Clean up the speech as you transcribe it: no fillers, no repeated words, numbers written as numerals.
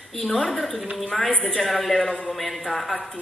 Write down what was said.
In order to minimize the general level of momenta acting